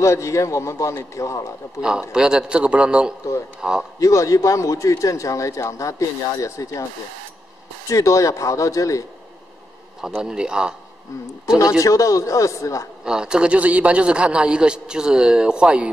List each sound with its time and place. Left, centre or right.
0.0 s speech: left
1.8 s a man's voice: centre
4.0 s speech: left
7.9 s speech: left
10.0 s a man's voice: centre
11.8 s speech: left
13.0 s a man's voice: centre